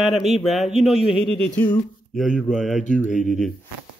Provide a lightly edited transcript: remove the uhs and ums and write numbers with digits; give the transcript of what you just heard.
Mad at me, Brad. You know you hated it too. Yeah, you're right. I do hated it.